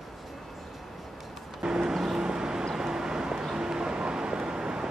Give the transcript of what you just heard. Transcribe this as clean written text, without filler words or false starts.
(no speech)